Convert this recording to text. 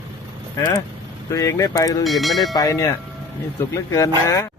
ฮะตัวเองได้ไปตัวอื่นไม่ได้ไปเนี่ยมีสุขเหลือเกินนะ